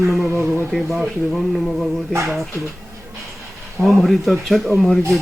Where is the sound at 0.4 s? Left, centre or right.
Right.